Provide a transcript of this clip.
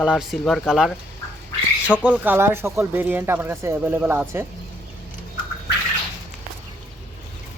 Colour, silver colour, সকল colour, সকল variant আমার কাছে অ্যাভেলেবেল আছে।